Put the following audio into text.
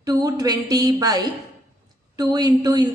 220 by 2 into